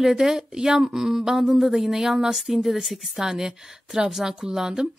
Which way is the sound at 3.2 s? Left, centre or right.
Centre.